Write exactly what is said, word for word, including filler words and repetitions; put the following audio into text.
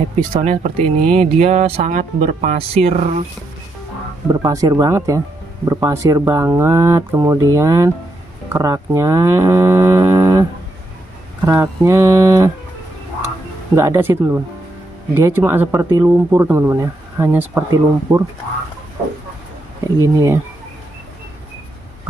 Pistonnya seperti ini, dia sangat berpasir, berpasir banget ya, berpasir banget. Kemudian keraknya, keraknya nggak ada sih teman-teman, dia cuma seperti lumpur teman-teman ya, hanya seperti lumpur kayak gini ya.